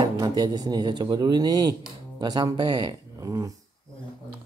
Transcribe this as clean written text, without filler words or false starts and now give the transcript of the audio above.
Nanti aja sini saya coba dulu ini. Nggak sampai.